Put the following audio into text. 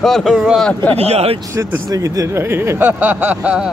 What a run. Idiotic shit this nigga did right here.